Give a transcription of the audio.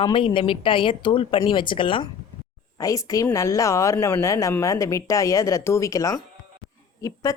நம்ம இந்த மிட்டாயை தூள் பண்ணி வச்சுக்கலாம். ஐஸ்கிரீம் நல்லா ஆறுனவுடனே நம்ம அந்த மிட்டாயை அதில் தூவிக்கலாம். இப்போ.